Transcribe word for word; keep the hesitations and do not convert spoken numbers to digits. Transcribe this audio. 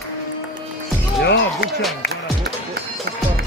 Ja, godkänt.